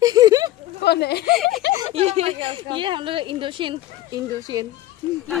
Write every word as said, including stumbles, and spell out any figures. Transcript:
कौन है? ये, ये हम लोग इंडोशियन इंडोशियन।